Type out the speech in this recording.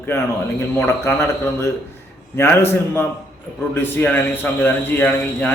ആണോ അല്ലെങ്കിൽ മുടക്കാൻ നടക്കുന്നത്? ഞാനൊരു സിനിമ പ്രൊഡ്യൂസ് ചെയ്യുകയാണെങ്കിൽ അല്ലെങ്കിൽ സംവിധാനം ചെയ്യുകയാണെങ്കിൽ ഞാൻ